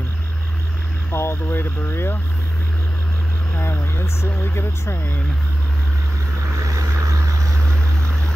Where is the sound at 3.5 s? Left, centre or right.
Left.